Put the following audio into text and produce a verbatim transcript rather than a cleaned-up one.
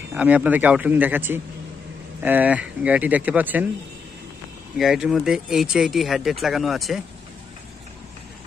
আমি আপনাদেরকে আউটলুকিং দেখাচ্ছি। গাড়িটি দেখতে পাচ্ছেন, গাড়িটির মধ্যে H IT headlight লাগানো আছে।